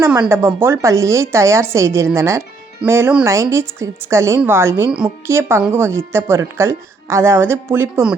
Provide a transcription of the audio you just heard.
மண்டபம் போல் பள்ளியை தயார் செய்திருந்தனர். மேலும் 90s கிட்ஸ்களின் வாழ்வின் முக்கிய பங்கு வகித்த பொருட்கள், அதாவது புளிப்பு.